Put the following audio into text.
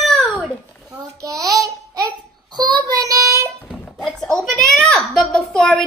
Food. Okay, let's open it. Let's open it up. But before we